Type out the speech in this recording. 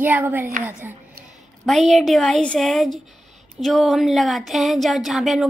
ये आपको पहले दिखाते हैं भाई, ये डिवाइस है जो हम लगाते हैं जहाँ पे हम लोग।